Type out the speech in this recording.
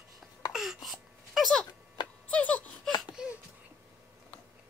Oh shit! Seriously.